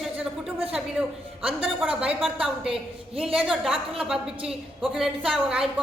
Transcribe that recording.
కుటుంబ సభ్యులు అందరూ కూడా భయపడతా ఉంటే వీళ్ళేదో డాక్టర్లు పంపించి ఒక 2 సార్లు ఆయనకు.